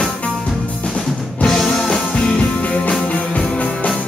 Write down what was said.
There I sit with my